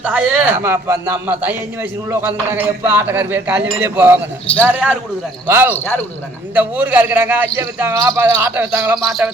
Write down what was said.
தாயே. ஆமா, அப்ப அந்த அம்மா தான் எண்ணி வயசு உள்ள உட்காந்துக்கிறாங்க. எப்போ ஆட்டக்கார பேர் காலையில வெளியே போவாங்கன்னு. வேற யாரு கொடுக்குறாங்க? வாவ். யாரு கொடுக்குறாங்க? இந்த ஊருக்கா இருக்கிறாங்க. அஞ்சை வித்தாங்களா, ஆட்டை வித்தாங்களா, மாட்டை.